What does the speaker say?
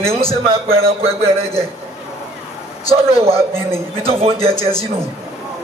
Kìnìún ṣe máa pa ẹranko ẹgbẹ́ rẹ jẹ? Sọ́dọ̀ wà bí ni ibi tó fóúnjẹ tiẹ̀ sínú.